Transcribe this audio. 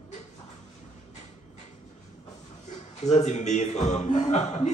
M santi m byen fanm.